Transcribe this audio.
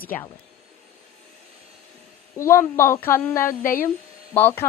Geldi. Ulan Balkan neredeyim? Balkan.